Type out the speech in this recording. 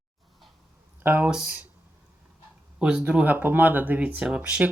А ось друга помада, дивіться, вообще.